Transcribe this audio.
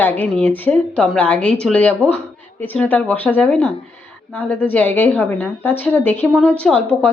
আগে নিয়েছে, তো আমরা আগেই চলে যাব, পেছনে তার বসা যাবে না, নাহলে তো জায়গাই হবে না। তাছাড়া দেখে মনে হচ্ছে অল্প।